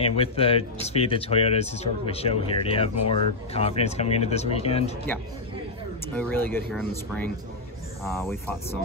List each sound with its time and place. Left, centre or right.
0.0 s speech: centre
6.1 s speech: centre